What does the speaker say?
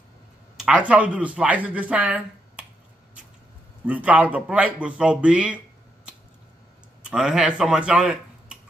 I chose to do the slices this time because the plate was so big and it had so much on it.